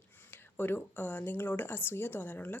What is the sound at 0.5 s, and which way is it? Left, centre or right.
Speech, left.